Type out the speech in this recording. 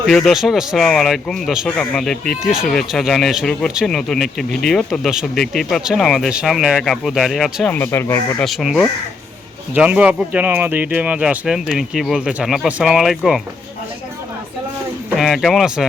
প্রিয় দর্শক, আসসালামু আলাইকুম। দর্শক, আপনাদের প্রীতি শুভেচ্ছা জানিয়ে শুরু করছি নতুন একটি ভিডিও। তো দর্শক, দেখতেই পাচ্ছেন আমাদের সামনে এক আপু দাঁড়িয়ে আছে, আমরা তার গল্পটা শুনবো, জানবো আপু কেন আমাদের ইউটিউবের মাঝে আসলেন, তিনি কি বলতে চান। আপু, আসসালামু আলাইকুম। হ্যাঁ, কেমন আছেন?